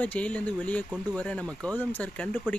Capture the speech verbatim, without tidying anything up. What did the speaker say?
ஜெயிலேருந்து வெளியே கொண்டு வர நம்ம கௌதம் சார் கண்டுபிடி.